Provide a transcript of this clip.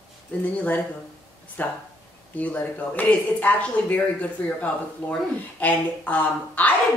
And then you let it go. Stop. You let it go. It is. It's actually very good for your pelvic floor. And I didn't.